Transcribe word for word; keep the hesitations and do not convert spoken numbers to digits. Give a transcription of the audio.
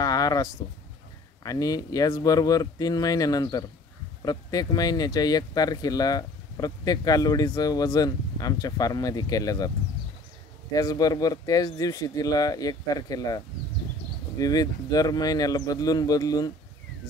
आहार असतो. आणि याचबरोबर तीन महिन्यानंतर प्रत्येक महिन्याच्या एक तारखेला प्रत्येक कालवडीचं वजन आमच्या फार्ममध्ये केलं जातं. त्याचबरोबर त्याच दिवशी तिला एक तारखेला विविध दर महिन्याला बदलून बदलून.